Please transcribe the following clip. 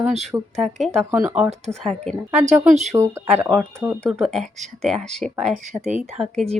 যখন সুখ থাকে তখন অর্থ থাকে না, আর যখন সুখ আর অর্থ দুটো একসাথে আসে বা একসাথেই থাকে।